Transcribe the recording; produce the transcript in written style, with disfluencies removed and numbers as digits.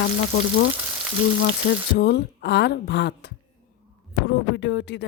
রান্না করব রুই মাছের ঝোল আর ভাত। পুরো ভিডিওটি।